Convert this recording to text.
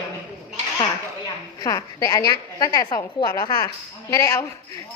ค่ะ ค่ะ แต่อันเนี้ยตั้งแต่2 ขวบแล้วค่ะ ไม่ได้เอา